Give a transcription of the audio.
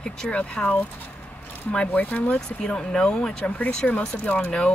Picture of how my boyfriend looks if you don't know, which I'm pretty sure most of y'all know.